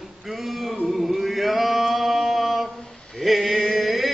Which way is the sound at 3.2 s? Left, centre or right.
Centre.